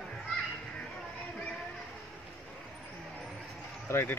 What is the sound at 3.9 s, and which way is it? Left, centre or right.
Speech, left.